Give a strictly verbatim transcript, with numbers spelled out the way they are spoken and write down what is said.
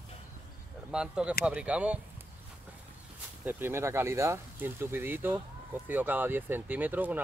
El manto que fabricamos de primera calidad, bien tupidito, cocido cada diez centímetros con